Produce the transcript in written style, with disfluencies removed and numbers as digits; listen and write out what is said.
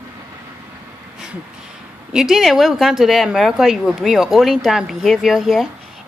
You think that when we come to the America, you will bring your olden time behavior here?